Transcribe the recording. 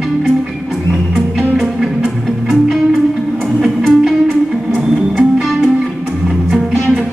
(no speech)